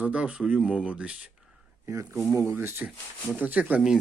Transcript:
Згадав свою молодість. Як у молодості мотоцикла.